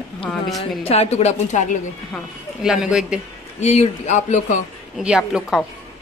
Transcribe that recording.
हाँ, बिस्मिल्लाह। चार टुकड़ा, अपन चार लोग हैं। हाँ, ला मेरे को एक दे। ये आप लोग खाओ। ये आप लोग खाओ।